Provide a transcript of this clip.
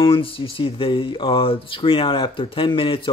You see they screen out after 10 minutes.